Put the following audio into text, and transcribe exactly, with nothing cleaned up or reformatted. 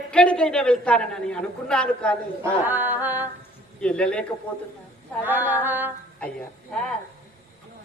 ఎక్కడికైనా వెళ్తానని అనుకున్నాను, కానీ వెళ్ళలేకపోతున్నా అయ్యా.